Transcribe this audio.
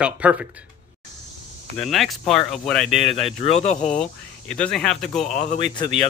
Out perfect. The next part of what I did is I drilled a hole. It doesn't have to go all the way to the